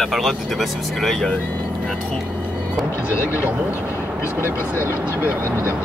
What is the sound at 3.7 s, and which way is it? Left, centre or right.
Speech, left.